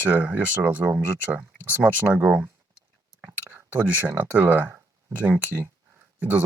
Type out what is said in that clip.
Jeszcze raz Wam życzę smacznego. To dzisiaj na tyle. Dzięki i do zobaczenia.